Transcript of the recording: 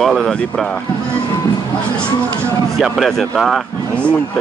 Ali para se apresentar, muita